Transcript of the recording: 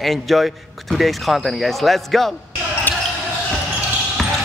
Enjoy today's content, guys. Let's go.